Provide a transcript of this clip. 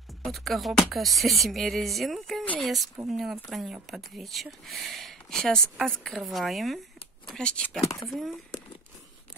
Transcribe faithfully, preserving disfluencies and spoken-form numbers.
Вот коробка с этими резинками. Я вспомнила про нее под вечер. Сейчас открываем, распечатываем.